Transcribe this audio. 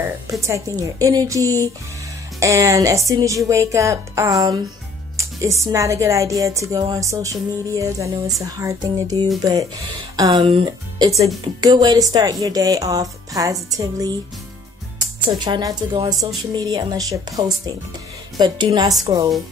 Protecting your energy. And as soon as you wake up, it's not a good idea to go on social media. I know it's a hard thing to do, but it's a good way to start your day off positively. So try not to go on social media unless you're posting, but do not scroll.